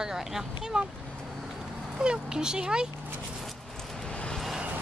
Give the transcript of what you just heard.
Right now. Hey, Mom. Hello. Can you say hi?